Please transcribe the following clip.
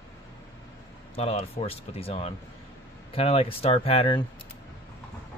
Not a lot of force to put these on. Kind of like a star pattern.